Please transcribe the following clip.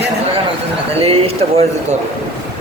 তাহলে এই extra voice দিতে হবে।